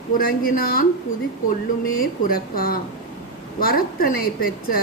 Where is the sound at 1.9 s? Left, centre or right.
Left.